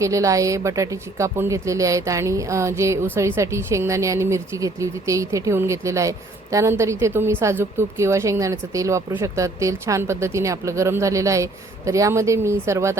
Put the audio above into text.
केलेला आहे. बटाट्याची कापून घेतलेले आहेत आणि जे उसळीसाठी शेंगदाणे आणि मिरची घेतली होती ते इथे ठेवून घेतलेलं आहे. त्यानंतर इथे तुम्ही साजूक तूप किंवा शेंगदाण्याचं तेल वापरू शकता. तेल छान पद्धतीने आपलं गरम झालेलं आहे. तर यामध्ये मी सर्वात